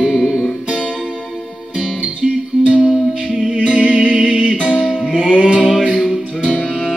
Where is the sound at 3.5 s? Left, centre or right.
Right.